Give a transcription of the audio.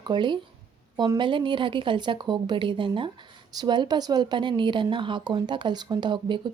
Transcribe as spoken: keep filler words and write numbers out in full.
ಕೊಳ್ಳಿ. ಒಮ್ಮೆಲೆ ನೀರು ಹಾಕಿ ಕಲ್ಸಕ್ಕೆ ಹೋಗಬೇಡಿ ಇದನ್ನು. ಸ್ವಲ್ಪ ಸ್ವಲ್ಪನೇ ನೀರನ್ನು ಹಾಕೋಂತ ಕಲ್ಸ್ಕೊತ ಹೋಗಬೇಕು.